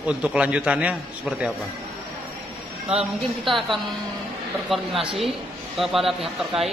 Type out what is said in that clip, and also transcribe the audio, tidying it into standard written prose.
Untuk kelanjutannya seperti apa? Nah, mungkin kita akan berkoordinasi kepada pihak terkait.